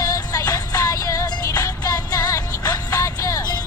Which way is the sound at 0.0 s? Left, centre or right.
Left.